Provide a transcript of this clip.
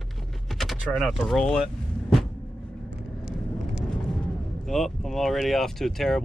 Try not to roll it. Oh, I'm already off to a terrible